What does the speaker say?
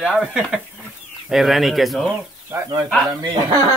Es Reni que es. No, esta es la mía.